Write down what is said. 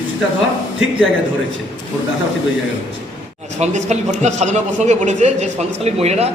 ধর ঠিক জায়গায় ধরেছে, ওর ব্যথা ঠিক ওই জায়গায় হচ্ছে। সন্দেশখালীর ঘটনা সাধনা প্রসঙ্গে বলেছে যে সন্দেশখালীর মহিলারা।